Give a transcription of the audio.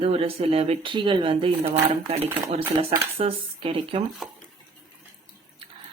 ஒரு சில வெற்றிகள் வந்து இந்த வாரம் கிடைக்கும். ஒரு சில சக்சஸ் கிடைக்கும்.